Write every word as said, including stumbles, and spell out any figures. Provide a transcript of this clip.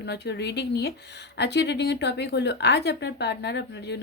আজকের রিডিং নিয়ে। আজকের রিডিংয়ের টপিক হলো, আজ আপনার পার্টনার আপনার জন্য।